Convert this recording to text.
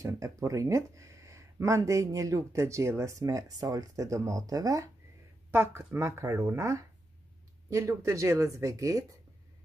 E purrinit, mandej një lugë të gjellës me salcë të domateve, pak makarona, një lugë të gjellës veget.